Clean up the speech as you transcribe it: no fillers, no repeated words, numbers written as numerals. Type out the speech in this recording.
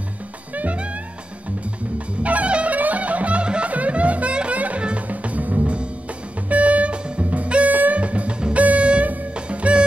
(no speech)